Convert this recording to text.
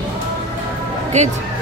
Good.